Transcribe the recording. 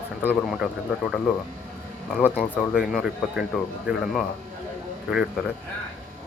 Central government ಆದ್ದರಿಂದ total 43,228 ಹುದ್ದೆಗಳನ್ನು ಕೇಳಿರ್ತಾರೆ.